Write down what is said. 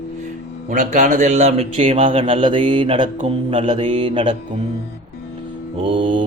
உனக்கானதெல்லாம் நிச்சயமாக நல்லதே நடக்கும், நல்லதே நடக்கும். ஓம்.